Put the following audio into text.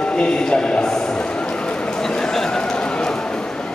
0.1あります。